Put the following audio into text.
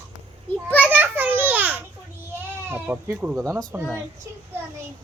இப்பதான் சொல்லியே. நான் பப்பி கொடுக்க தானே சொன்னேன்.